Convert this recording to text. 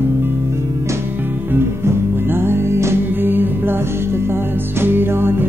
When I envy the blush that lies sweet on your